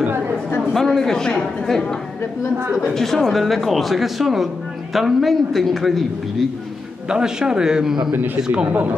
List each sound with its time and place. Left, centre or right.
0.7 s a man's voice: centre
7.1 s a man's voice: centre
8.6 s speech: right